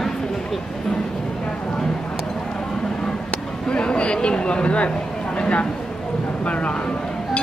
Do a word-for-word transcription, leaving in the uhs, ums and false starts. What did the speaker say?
ช่วงนี้ก็กินไอติมรวมไปด้วยนะจ๊ะ balance.